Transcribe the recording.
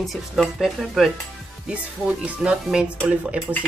Tips love pepper, but this food is not meant only for A positive.